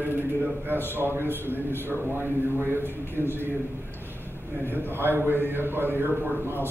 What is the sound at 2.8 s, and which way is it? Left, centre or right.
Speech, left.